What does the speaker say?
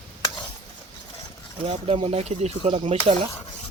હવે આપણે આમાં નાખી દઈશું થોડાક મસાલા.